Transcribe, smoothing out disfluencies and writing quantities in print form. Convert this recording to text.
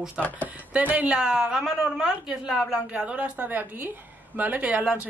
Gusta. Tenéis la gama normal, que es la blanqueadora esta de aquí, ¿vale? Que ya la enseñé.